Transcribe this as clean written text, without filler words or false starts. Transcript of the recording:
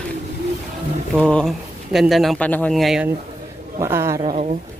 Ayan po. Ganda ng panahon ngayon. Maaraw.